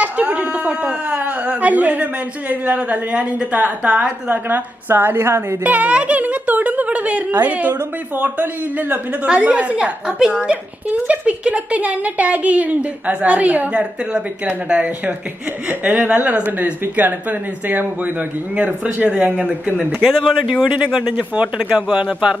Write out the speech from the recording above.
കഷ്ടപ്പെട്ടെടുത്ത photo അല്ലേ? Mention ചെയ്തില്ലാതെ ഞാൻ ഇതിന്റെ താഴത്ത് ഇതാക്കണ സാലിഹാന്ന് എഴുതി. ടാഗ് നിങ്ങൾ തൊടുമ്പോ ഇവിടെ വരുന്നത്. അതിന് തൊടുമ്പോ ഈ ഫോട്ടോയിൽ ഇല്ലല്ലോ, പിന്നെ അത് വിചാരിച്ചു ഞാൻ. അപ്പൊ ഇന്റെ പിക്കിലൊക്കെ ഞാൻ എന്നെ ടാഗ് ചെയ്യലുണ്ട്, അറിയോ? ഞാൻ അടുത്തുള്ള പിക്കിൽ എന്നെ ടാഗ് ചെയ്യും. ഓക്കെ, നല്ല രസമുണ്ട് പിക്കാണ്. ഇപ്പൊ തന്നെ ഇൻസ്റ്റാഗ്രാമിൽ പോയി നോക്കി, ഇങ്ങനെ റിഫ്രഷ് ചെയ്ത് ഞാൻ ഇങ്ങനെ നിൽക്കുന്നുണ്ട്. ഏതുപോലെ ഡ്യൂട്ടിനെ കൊണ്ട് ഇനി ഫോട്ടോ എടുക്കാൻ പോവാന്ന്.